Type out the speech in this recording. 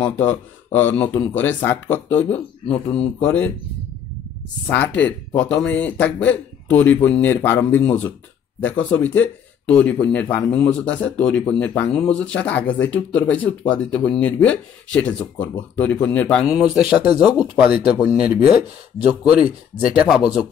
মতো নতুন করে চার্ট করতে হইব। নতুন করে চার্টের প্রথমে থাকবে তৈরি পণ্যের প্রারম্ভিক মজুত। দেখো ছবিতে তৈরি পণ্যের প্রারম্ভিক মজুত আছে, তৈরি পণ্যের প্রারম্ভিক মজুত সাথে আগে যেটি উত্তর পাইছি উৎপাদিত পণ্যের ব্যয় সেটা যোগ করব। তৈরি পণ্যের প্রারম্ভিক মজুতের সাথে যোগ উৎপাদিত পণ্যের ব্যয় যোগ করি যেটা পাবো যোগ।